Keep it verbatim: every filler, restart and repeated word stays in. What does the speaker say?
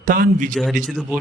താൻ വിചാരിച്ചതുപോലെ.